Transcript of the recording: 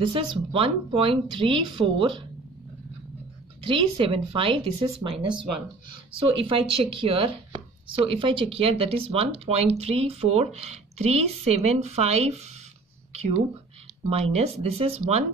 This is 1.34375, this is minus 1. So if I check here, that is 1.34375 cube minus, this is 1.